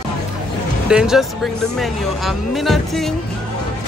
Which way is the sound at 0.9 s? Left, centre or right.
Centre.